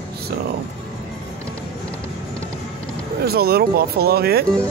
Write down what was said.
So there's a little buffalo hit.